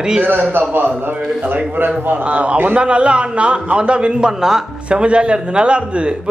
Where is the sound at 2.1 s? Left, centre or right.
Right.